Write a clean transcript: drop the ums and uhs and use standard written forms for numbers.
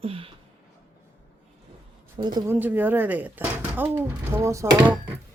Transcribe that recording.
여기도 문 좀 열어야 되겠다. 아우, 더워서.